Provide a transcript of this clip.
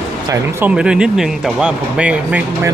ใส่น้ำส้มไปด้วยนิดนึงแต่ว่าผมไม่